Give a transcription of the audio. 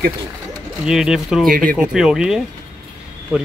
के थ्रू, ये ADF through copy होगी ये। और।